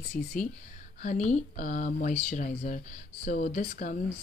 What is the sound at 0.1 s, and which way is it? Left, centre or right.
Speech, left.